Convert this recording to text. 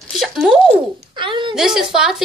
Move. This is Foxy.